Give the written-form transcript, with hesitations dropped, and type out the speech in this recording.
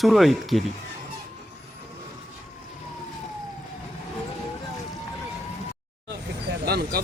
सुरळीत केली.